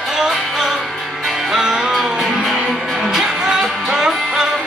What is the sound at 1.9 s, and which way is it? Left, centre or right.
Music, centre.